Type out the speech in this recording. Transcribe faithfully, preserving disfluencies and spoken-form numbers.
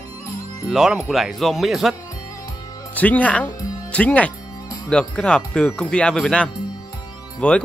Nó là một củ đẩy do Mỹ sản xuất, chính hãng, chính ngạch, được kết hợp từ công ty a vê Việt Nam. Với.